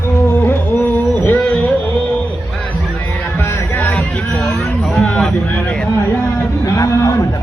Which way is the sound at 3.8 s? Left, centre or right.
Left.